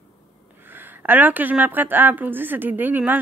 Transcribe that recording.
Alors que je m'apprête à applaudir cette idée, l'image